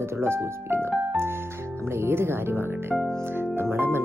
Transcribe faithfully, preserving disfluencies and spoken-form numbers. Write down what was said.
സൂചിപ്പിക്കുന്നത്. നമ്മൾ ഏത് കാര്യമാകട്ടെ, നമ്മുടെ.